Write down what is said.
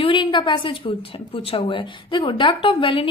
Urine का passage पूछा हुआ है। देखो, डक्ट ऑफ बेलिनी।